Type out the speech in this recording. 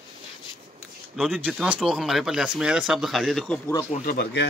लो जी, जितना स्टॉक हमारे पास लेस में आया सब दिखा दिया। देखो पूरा काउंटर भर गया।